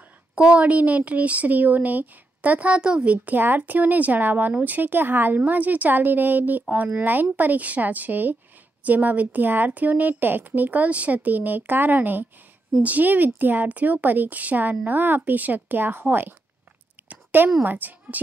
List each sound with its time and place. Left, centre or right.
0.4 s a woman's voice: centre; by 16.3 s right
17.1 s a sound: right
17.6 s speech: right